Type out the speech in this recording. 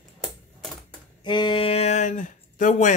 And the winner.